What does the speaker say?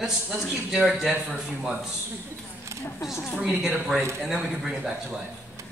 Let's keep Derek dead for a few months, just for me to get a break, and then we can bring him back to life.